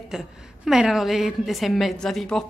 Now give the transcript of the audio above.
Ma erano le 6:30 tipo.